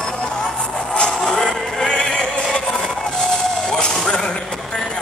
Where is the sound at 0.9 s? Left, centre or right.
Left.